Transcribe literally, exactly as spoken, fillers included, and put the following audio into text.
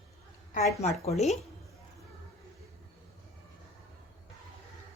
Add ಮಾಡ್ಕೊಳ್ಳಿ.